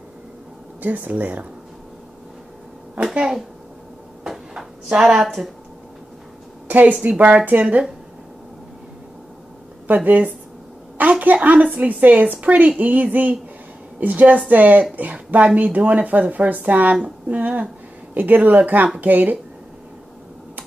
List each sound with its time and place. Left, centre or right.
0.8 s speech: right
4.2 s a sound: centre
6.7 s speech: right
9.8 s a woman's voice: right